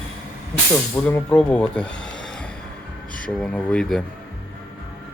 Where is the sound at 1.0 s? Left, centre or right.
Centre.